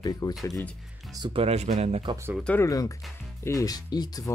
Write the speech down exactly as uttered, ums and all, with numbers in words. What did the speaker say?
Úgyhogy így szuperesben ennek abszolút örülünk. És itt van.